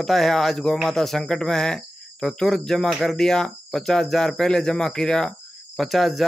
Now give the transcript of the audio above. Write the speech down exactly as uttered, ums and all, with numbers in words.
पता है आज गौ माता संकट में है, तो तुरंत जमा कर दिया। पचास हजार पहले जमा किया, पचास हजार।